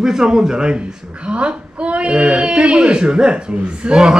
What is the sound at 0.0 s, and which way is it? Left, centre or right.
A woman's voice, centre.